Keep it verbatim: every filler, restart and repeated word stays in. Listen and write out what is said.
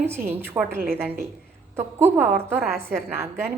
చేయించుకోవటం లేదండి. తక్కువ పవర్తో రాశారు నాకు కానీ.